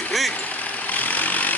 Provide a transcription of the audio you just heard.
Uy!